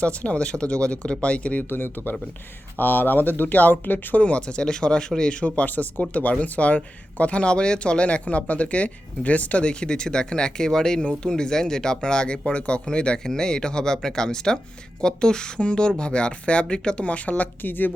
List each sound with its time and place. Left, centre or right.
0.0 s speech: left
1.7 s speech: left
4.2 s speech: left
5.4 s speech: left